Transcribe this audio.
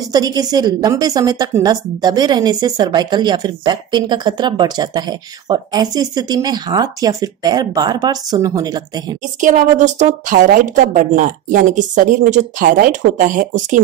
इस तरीके से लंबे समय तक नस दबे रहने से सर्वाइकल या फिर बैक पेन का खतरा बढ़ जाता है और ऐसी स्थिति में हाथ या फिर पैर बार बार सुन्न होने लगते हैं। इसके अलावा दोस्तों थायराइड का बढ़ना, यानी कि शरीर में जो थायराइड होता है उसकी